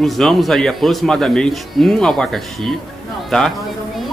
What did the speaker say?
Usamos aí aproximadamente um abacaxi, tá?